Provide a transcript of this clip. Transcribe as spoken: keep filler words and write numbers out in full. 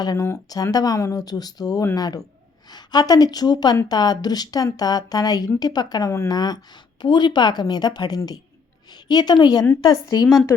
చందమామను చూస్తూ ఉన్నాడు. అతని చూపంతా దృష్టంతా తన ఇంటి పక్కన ఉన్న పూరిపాక మీద పడింది. ఇతను ఎంత శ్రీమంతుడు.